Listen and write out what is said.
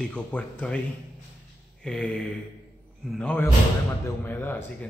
Puesto ahí. No veo problemas de humedad, así que